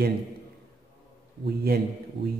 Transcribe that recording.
Yen,